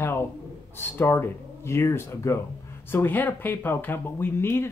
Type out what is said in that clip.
Started years ago. So we had a PayPal account, but we needed